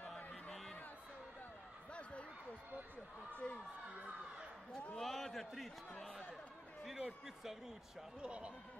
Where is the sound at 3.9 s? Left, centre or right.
Right.